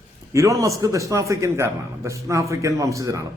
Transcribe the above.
Elon Musk ദക്ഷിണാഫ്രിക്കൻകാരനാണ്, ദക്ഷിണാഫ്രിക്കൻ വംശജനാണ്.